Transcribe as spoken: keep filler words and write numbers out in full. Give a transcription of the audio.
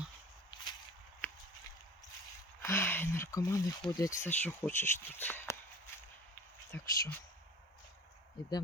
Ай, наркомани ходять, все, що хочеш тут. Так що йдемо.